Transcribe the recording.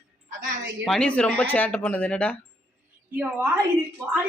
மணிஷ் ரொம்ப சேட்டை பண்ணுது. என்னடா? வாய்.